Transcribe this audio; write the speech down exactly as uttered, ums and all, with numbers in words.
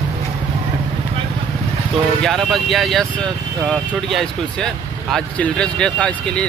तो ग्यारह बज गया, यस छूट गया स्कूल से। आज चिल्ड्रंस डे था, इसके लिए।